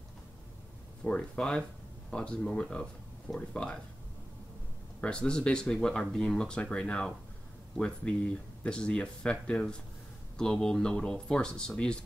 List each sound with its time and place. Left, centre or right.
1.0 s speech: centre
5.0 s speech: centre